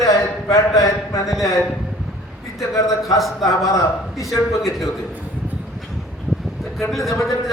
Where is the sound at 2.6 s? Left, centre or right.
Left.